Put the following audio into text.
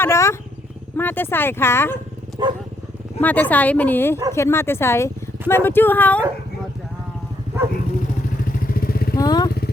เด้อ มาแต่ไสคะ มาแต่ไสมื้อนี้ เข็นมาแต่ไส ทำไมบ่จื่อเฮา มาแต่ ฮะ